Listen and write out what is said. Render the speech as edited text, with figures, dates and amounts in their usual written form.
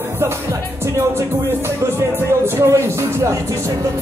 Zapytaj, czy nie oczekujesz czegoś więcej od szkoły i życia. Liczy się to.